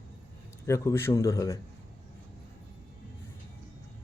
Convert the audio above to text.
এটা খুবই সুন্দর হবে।